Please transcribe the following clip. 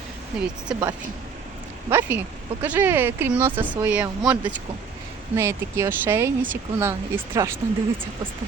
Дивіться, це Бафі. Бафі, покажи, крім носа, своє мордочку. В неї такий ошейничок, вона їй страшно дивиться по сторонам.